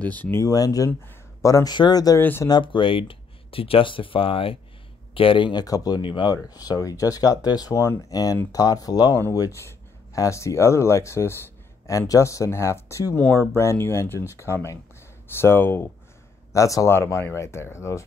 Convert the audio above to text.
This new engine, but I'm sure there is an upgrade to justify getting a couple of new motors. So he just got this one, and Todd Fallone, which has the other Lexus, and Justin have two more brand new engines coming. So that's a lot of money right there. Those